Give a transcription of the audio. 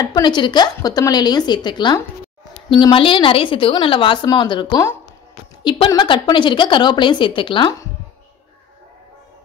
Cut பண்ணி வச்சுருக்க கொத்தமல்லியிலையும் சேர்த்துக்கலாம். நீங்கள் மல்லியில் நிறைய சேர்த்துக்கோங்க, நல்லா வாசமாக வந்துருக்கும். இப்போ நம்ம கட் பண்ணி வச்சுருக்க கருவேப்பிலையும் சேர்த்துக்கலாம்.